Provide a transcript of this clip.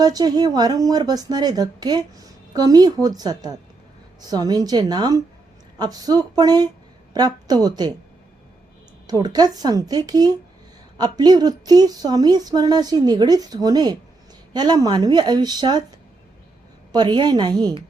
हे वारंवार बसणारे धक्के कमी होत जातात. स्वामींचे नाम आपसुकपणे प्राप्त होते. थोडक्यात सांगते की आपली वृत्ती स्वामी स्मरणाशी निगडीत होणे याला मानवी आयुष्यात पर्याय नाही.